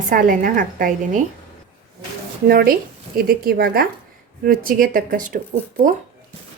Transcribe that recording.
ಮಸಾಲೆನ ಹಾಕ್ತಾಯಿದ್ದೀನಿ ನೋಡಿ. ಇದಕ್ಕಿವಾಗ ರುಚಿಗೆ ತಕ್ಕಷ್ಟು ಉಪ್ಪು.